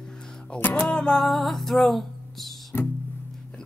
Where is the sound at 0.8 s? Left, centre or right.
Centre.